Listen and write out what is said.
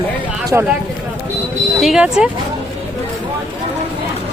চলো, ঠিক আছে।